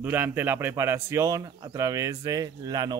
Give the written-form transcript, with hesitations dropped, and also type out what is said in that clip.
Durante la preparación a través de la